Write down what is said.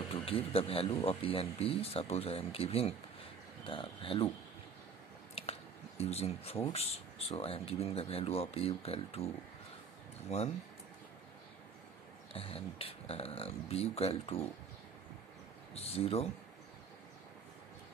To give the value of A and B, suppose I am giving the value using force, so I am giving the value of A equal to 1 and B equal to 0.